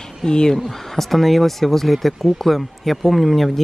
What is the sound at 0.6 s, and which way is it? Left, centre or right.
Speech, centre.